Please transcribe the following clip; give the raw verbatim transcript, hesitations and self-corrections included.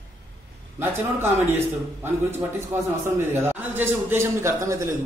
నచ్చనోడు comment చేస్తాడు, వాని గురించి పట్టించుకోవాల్సిన అవసరం లేదు కదా. ఛానల్ చేసే ఉద్దేశం మీకు అర్థమైతలేదు.